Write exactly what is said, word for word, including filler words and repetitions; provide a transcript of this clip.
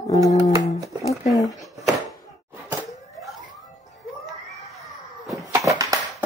Mm, okay.